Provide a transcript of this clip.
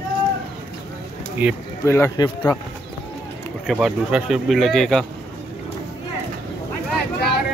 ये पहला शिफ्ट था, उसके बाद दूसरा शिफ्ट भी लगेगा।